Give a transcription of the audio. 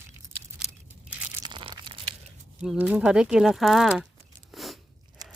พอได้กินแล้วค่ะ